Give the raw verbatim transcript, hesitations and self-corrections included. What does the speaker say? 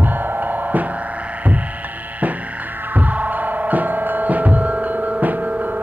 (no speech)